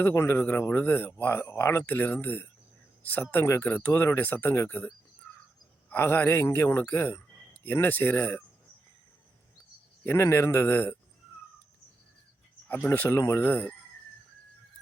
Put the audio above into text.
கொண்டிருக்கிற பொழுது வானத்திலிருந்து சத்தம் கேட்கிற, தூதருடைய சத்தம் கேட்குது. ஆகாரே, இங்கே உனக்கு என்ன செய்கிற, என்ன நேர்ந்தது அப்படின்னு சொல்லும் பொழுது.